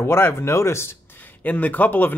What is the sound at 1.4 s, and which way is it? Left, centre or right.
Speech, left.